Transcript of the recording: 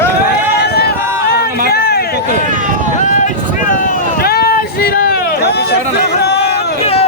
Jai Sriram.